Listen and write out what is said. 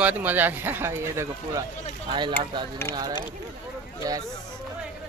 बहुत मजा आ गया। ये देखो पूरा I love Darjeeling आ रहा है। यस।